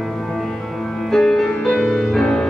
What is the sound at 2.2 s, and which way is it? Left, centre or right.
Music, centre.